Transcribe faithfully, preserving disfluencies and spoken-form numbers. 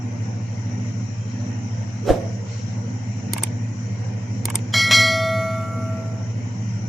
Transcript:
(no speech)